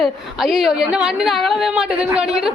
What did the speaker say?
ஐயோ, என்ன வண்டி அகலவே மாட்டேதுன்னு கவனிக்கிட்டு.